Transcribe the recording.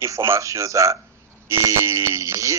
Enfòmasyon sa e yè.